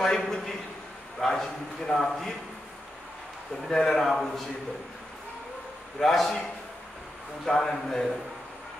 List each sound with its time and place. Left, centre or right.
0.0 s a man's voice: centre
3.6 s a man's voice: centre
5.9 s a man's voice: centre